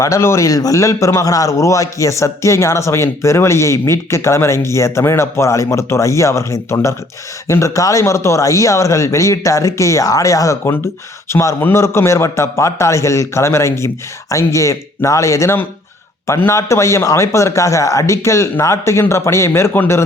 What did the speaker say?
வடலூரில் வள்ளல் பெருமகனார் உருவாக்கிய சத்திய ஞான சபையின் பெருவழியை மீட்க களமிறங்கிய தமிழினப் போராளி மருத்துவர் ஐயா அவர்களின் தொண்டர்கள் இன்று காலை மருத்துவர் ஐயா அவர்கள் வெளியிட்ட அறிக்கையை ஆடையாக கொண்டு சுமார் 300க்கும் மேற்பட்ட பாட்டாளிகள் களமிறங்கி அங்கே நாளைய தினம் பன்னாட்டு மையம் அமைப்பதற்காக அடிக்கல் நாட்டுகின்ற பணியை மேற்கொண்டிருந்த.